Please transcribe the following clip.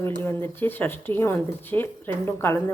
வெள்ளி வந்துடுச்சு, சஷ்டியும் வந்துடுச்சு, ரெண்டும் கலந்து.